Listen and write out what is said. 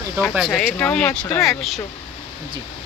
এটাও পেয়ে যাচ্ছেন এটাও মাত্র 100। জি।